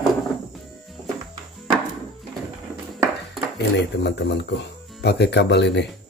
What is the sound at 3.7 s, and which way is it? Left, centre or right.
Speech, left.